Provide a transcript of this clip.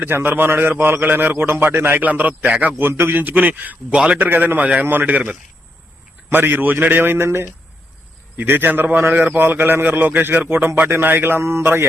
చంద్రబాబు నాయుడు గారు, పవన్ కళ్యాణ్ గారు, కూటమి పార్టీ నాయకులు అందరూ తెగ గొంతుకు చించుకుని గోలెట్టారు కదండి మా జగన్మోహన్ రెడ్డి గారి మీద. మరి ఈ రోజునాడు ఏమైందండి? ఇదే చంద్రబాబు నాయుడు గారు, పవన్ కళ్యాణ్ గారు, లోకేష్ గారు, కూటమి పార్టీ నాయకులందరూ.